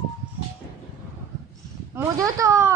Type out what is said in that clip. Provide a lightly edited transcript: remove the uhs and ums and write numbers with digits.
मुझे तो।